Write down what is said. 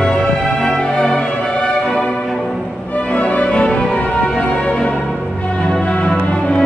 (no speech)